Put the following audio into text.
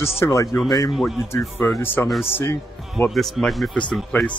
Just tell me like your name, what you do for Lucerne OC, what this magnificent place